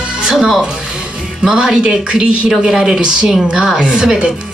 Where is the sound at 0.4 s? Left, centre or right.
Right.